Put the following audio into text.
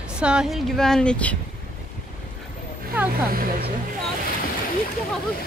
Sahil güvenlik. Kalkan plajı. Büyük bir havuz.